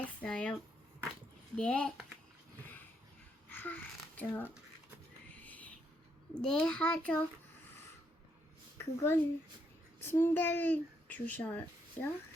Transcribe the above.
했어요. 네, 하죠. 네, 하죠. 그건 침대를 주셔요?